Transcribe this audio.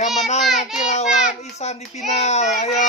Yang menang nanti lawan Isan di final. Ayo.